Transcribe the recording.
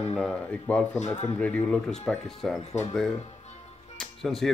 Iqbal from FM Radio Lotus Pakistan for the sincere.